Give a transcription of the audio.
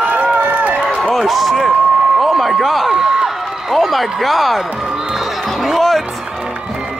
Oh shit. Oh my god. Oh my god. What?